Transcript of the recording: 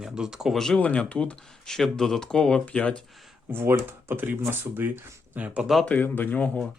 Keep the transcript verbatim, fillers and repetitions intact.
Додаткове живлення тут ще додатково п'ять вольт потрібно сюди е, подати до нього.